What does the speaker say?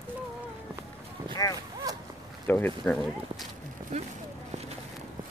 Don't hit the Grim Reaper.